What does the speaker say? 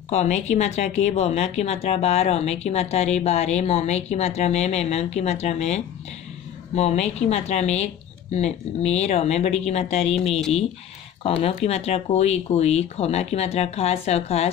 कौमे की मात्रा के, बौमा की मात्रा बा, रौमे की मात्रा रे बारे, मौमे की मात्रा में, मैम की मात्रा में, मौमे की मात्रा में, र में बड़ी की मात्रा री मेरी, कौमे की मात्रा कोई कोई, खौमा की मात्रा खा स खा।